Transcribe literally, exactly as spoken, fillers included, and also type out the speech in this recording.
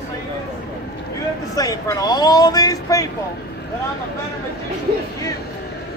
You have to say in front of all these people that I'm a better magician than you.